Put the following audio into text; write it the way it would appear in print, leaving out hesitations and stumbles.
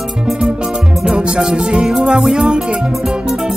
N'obusasuzi buba buyonke.